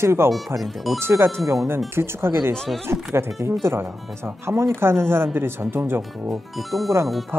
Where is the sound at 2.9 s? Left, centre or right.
Right.